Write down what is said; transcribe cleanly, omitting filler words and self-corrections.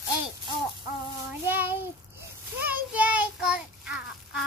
A O O J J J K A.